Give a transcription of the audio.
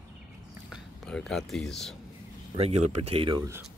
But I've got these regular potatoes.